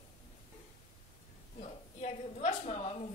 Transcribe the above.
No, jak byłaś mała,